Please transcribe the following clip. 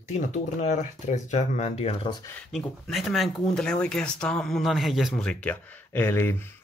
Tina Turner, Tracy Chapman, Diana Ross. Niinku, näitä mä en kuuntele oikeastaan, mutta on ihan jes musiikkia. Eli.